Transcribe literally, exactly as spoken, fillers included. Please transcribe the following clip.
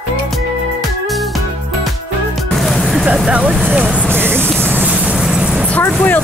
That, that looks a little scary. It's hard-boiled.